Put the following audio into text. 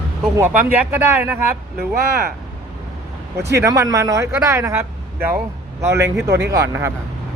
ตัวหัวปั๊มแยกก็ได้นะครับ หรือว่า หัวฉีดน้ำมันมาน้อยก็ได้นะครับ เดี๋ยวเราเล็งที่ตัวนี้ก่อนนะครับ